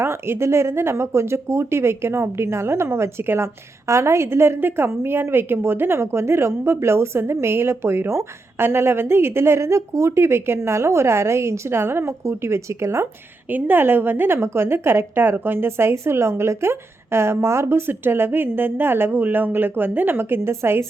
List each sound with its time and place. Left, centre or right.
0.0 s speech: right
13.5 s speech: right